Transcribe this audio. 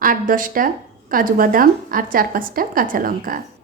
8-10টা কাজু বাদাম আর 4-5টা কাঁচা লঙ্কা।